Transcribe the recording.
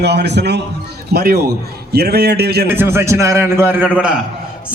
ఆహ్వానిస్తున్నాం. మరియు 27 డివిజన్ శివ సత్యనారాయణ గారు కూడా.